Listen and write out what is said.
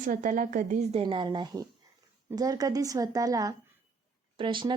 स्वतःला कधीच देणार नाही. जर कधी स्वतःला प्रश्न.